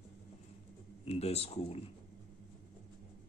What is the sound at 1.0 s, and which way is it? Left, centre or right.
Speech, left.